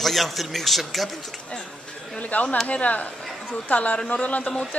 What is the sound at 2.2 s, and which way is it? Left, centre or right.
A woman's voice, left.